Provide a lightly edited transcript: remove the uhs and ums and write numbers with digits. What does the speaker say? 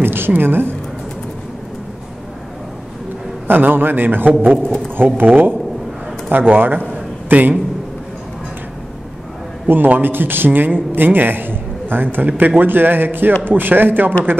Tinha, né? Ah, não, não é name, é robô. Pô. Robô agora tem o nome que tinha em R. Tá? Então ele pegou de R aqui, ó, puxa, R tem uma propriedade.